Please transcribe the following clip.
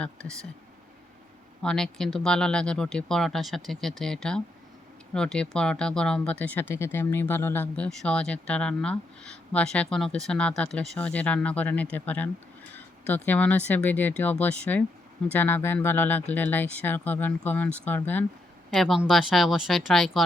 লাগতেছে। অনেক কিন্তু ভালো লাগে রুটি পরোটার সাথে খেতে। এটা রুটি পরোটা গরম ভাতের সাথে খেতে এমনি ভালো লাগবে। সহজ একটা রান্না, বাসায় কোনো কিছু না থাকলে সহজে রান্না করে নিতে পারেন। তো কেমন হয়েছে ভিডিওটি অবশ্যই জানাবেন। ভালো লাগলে লাইক, শেয়ার করবেন, কমেন্টস করবেন এবং বাসায় অবশ্যই ট্রাই করবেন।